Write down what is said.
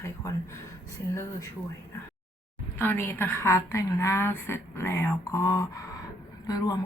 ช้คอนซีลเลอร์ช่วยนะ ตอนนี้นะคะแต่งหน้าเสร็จแล้วก็ โดยรวม